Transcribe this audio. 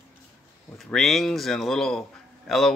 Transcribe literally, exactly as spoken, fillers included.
With rings and a little L O.